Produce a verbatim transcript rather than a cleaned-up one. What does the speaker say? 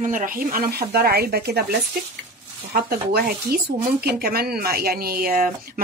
الرحمن الرحيم. أنا محضرة علبة كده بلاستيك وحاطه جواها كيس، وممكن كمان يعني.